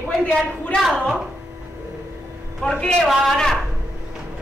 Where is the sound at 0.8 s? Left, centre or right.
Centre.